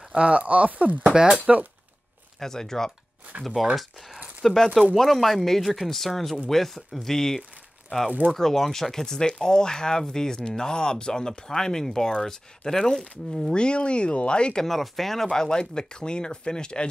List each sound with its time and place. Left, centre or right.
0.1 s speech: right
2.4 s speech: centre
13.6 s speech: left
14.6 s speech: centre; by 16.9 s left